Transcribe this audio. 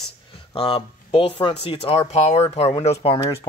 Both front seats are powered, power windows, power mirrors, power.